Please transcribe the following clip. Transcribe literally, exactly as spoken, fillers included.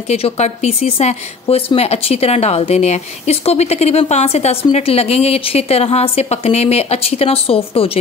के जो cut pieces हैं वो इसमें अच्छी तरह डाल देने हैं। इसको भी तकरीबन पाँच से दस मिनट लगेंगे ये अच्छी तरह से पकने में, अच्छी तरह सॉफ्ट हो जाए।